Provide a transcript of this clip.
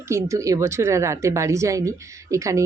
কিন্তু এবছর আর রাতে বাড়ি যাইনি, এখানে।